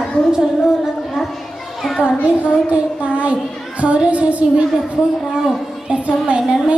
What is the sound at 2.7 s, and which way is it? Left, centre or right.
A woman's voice, right.